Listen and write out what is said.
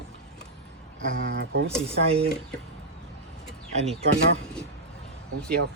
ผมสิใส่ อันนี้ก่อนเนาะ ผมสิเอา